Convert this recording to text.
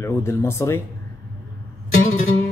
العود المصري.